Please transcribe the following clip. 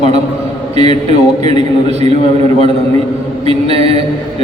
പടം കേട്ട് ഓക്കെ അടിക്കുന്നത് ഷീലു മാമിന് ഒരുപാട് നന്ദി. പിന്നെ.